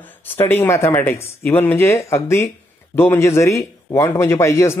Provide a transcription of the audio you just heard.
Studying mathematics. Even म्हणजे अगदी, दो म्हणजे जरी, वॉन्ट म्हणजे पाहिजे असणं.